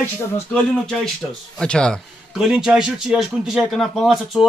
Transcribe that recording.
Sheet اَتھ منٛز، قٲلیٖنُک چایہِ شیٖٹ حظ۔ اچھا۔ قٲلیٖن چایہِ شیٖٹ چھِ، یہِ حظ چھِ کُنہِ تہِ جایہِ کٕنان 500، 4۔